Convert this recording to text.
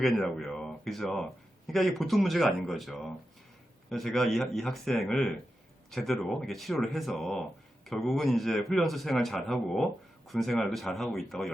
겠냐고요. 그죠? 그러니까 이게 보통 문제가 아닌 거죠. 그래서 제가 이 학생을 제대로 이렇게 치료를 해서 결국은 이제 훈련소 생활 잘하고 군 생활도 잘하고 있다고.